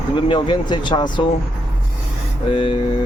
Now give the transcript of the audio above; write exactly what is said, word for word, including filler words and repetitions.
Gdybym miał więcej czasu, yy,